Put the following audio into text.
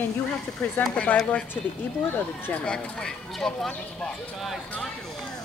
And you have to present the bylaws to the e-board or the general? Back away. Move up a little bit the box. Guys, knock it off.